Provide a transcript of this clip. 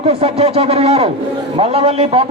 సత్య చౌదరి గారు, మల్లవల్లి బాబు.